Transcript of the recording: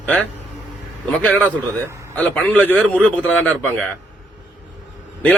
இந்த மக்கள் என்னடா சொல்றது? அதுல 12 லட்சம் பேர் முருக பக்கத்துல தான்டா இருப்பாங்க. நீ.